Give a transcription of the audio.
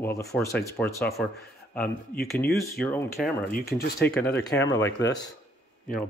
Well, the Forcite Sports software. You can use your own camera. You can just take another camera like this, you know,